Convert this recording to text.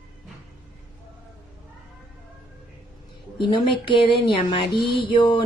Y no me quede ni amarillo,